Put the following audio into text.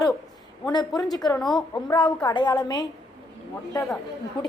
ஒன்று புரிஞ்சுக்கிறணும், உம்ராவுக்கு அடையாளமே மொட்டை தான், முடி.